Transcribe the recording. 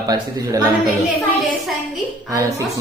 పరిస్థితి చూడాలి. మనం వెళ్ళి ఎన్ని డేస్ అయింది? 6.